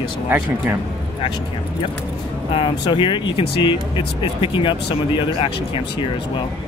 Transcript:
Action cam. Action cam, yep. So here you can see it's picking up some of the other action cams here as well.